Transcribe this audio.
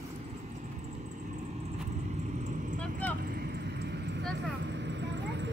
Let's go.